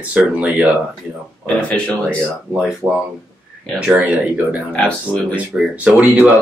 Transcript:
It's certainly, beneficial. A lifelong journey that you go down. Absolutely. In this career. So what do you do?